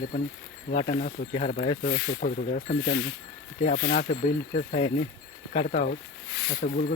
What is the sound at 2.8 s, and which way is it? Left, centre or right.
Speech, left.